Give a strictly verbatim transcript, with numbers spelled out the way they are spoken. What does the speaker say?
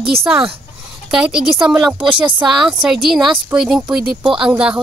Igisa. Kahit igisa mo lang po siya sa sardinas, pwedeng pwede po ang dahon.